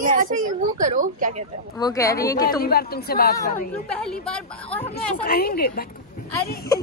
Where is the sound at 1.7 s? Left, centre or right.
Centre.